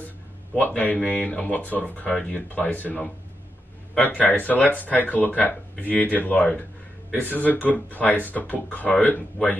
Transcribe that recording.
what they mean and what sort of code you'd place in them. Okay, so let's take a look at viewDidLoad. This is a good place to put code where